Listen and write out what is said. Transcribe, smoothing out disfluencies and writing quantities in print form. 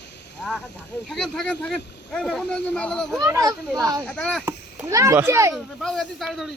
থাকেন থাকেন থাকেন। এই বাবু না, মালা। বাহ। বাবু, এদি চারি ধরি।